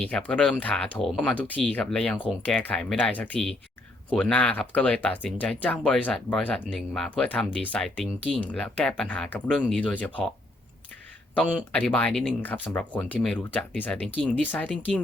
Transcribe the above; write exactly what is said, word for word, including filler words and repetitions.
ครับก็เริ่มถาโถมเข้ามาทุกทีครับและยังคงแก้ไขไม่ได้สักที หัวหน้าครับก็เลยตัดสินใจจ้างบริษัทบริษัทหนึ่งมาเพื่อทำ Design Thinking และแก้ปัญหากับเรื่องนี้โดยเฉพาะ ต้องอธิบายนิดนึงครับสำหรับคนที่ไม่รู้จัก Design Thinking Design Thinking.